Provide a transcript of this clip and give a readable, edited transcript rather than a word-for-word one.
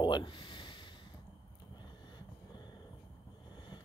One.